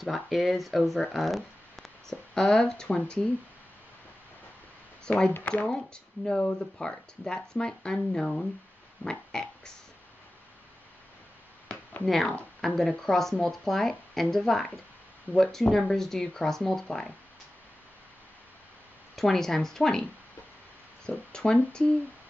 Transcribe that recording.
About is over of. So of 20. So I don't know the part. That's my unknown, my x. Now I'm going to cross multiply and divide. What two numbers do you cross multiply? 20 times 20. So 20